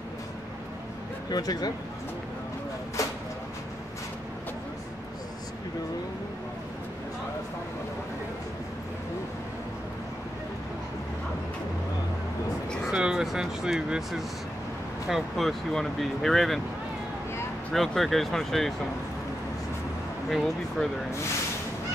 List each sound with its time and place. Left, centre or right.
1.3 s speech: left
3.0 s vehicle: left
12.9 s speech: centre
17.7 s speech: centre
20.2 s speech: centre